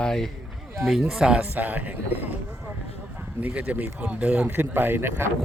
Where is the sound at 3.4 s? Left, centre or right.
Right.